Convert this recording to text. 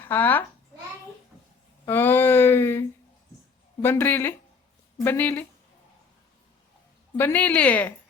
ಹಾ, ಓಯ್, ಬನ್ರಿ ಇಲ್ಲಿ, ಬನ್ನಿ ಇಲ್ಲಿ, ಬನ್ನಿ ಇಲ್ಲಿ.